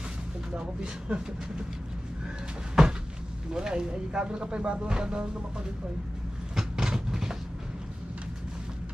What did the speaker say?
Tignan ko piso. Wala eh. Ay, kabil ka pa yung bato na doon lumako dito eh.